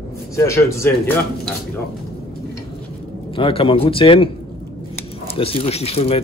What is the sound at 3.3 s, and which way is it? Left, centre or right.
Speech, centre.